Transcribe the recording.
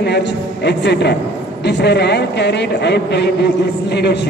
March, etc. These were all carried out by his leadership.